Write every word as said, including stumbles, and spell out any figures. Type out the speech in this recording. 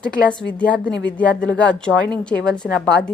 Class విద్యార్థిని విద్యార్థులుగా joining చేయవలసిన బాధ్యత.